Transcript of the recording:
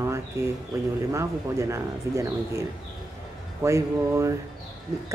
Wanawake wenye ulemavu pamoja na vijana wengine. Kwa hivyo.